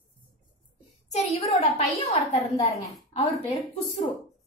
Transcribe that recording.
சரி, இவரோட பையன் ஒருத்தர் இருந்தாருங்க, அவர் பேரு குஸ்ரு.